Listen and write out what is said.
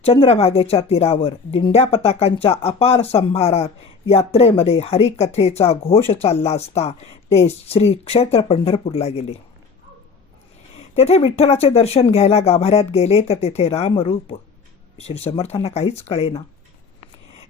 चंद्रभागेच्या तीरावर दिंड्या पताकांच्या अपार संभारात यात्रेमध्ये हरिकथेचा घोष चालला असता ते श्री क्षेत्र पंढरपूरला गेले. तेथे विठ्ठलाचे दर्शन घ्यायला गाभाऱ्यात गेले तर तेथे रामरूप. श्री समर्थांना काहीच कळेना.